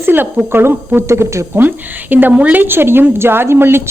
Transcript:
சில பூக்களும் பூத்துக்கிட்டு இருக்கும். இந்த முல்லை செடியும் ஜாதி மல்லி.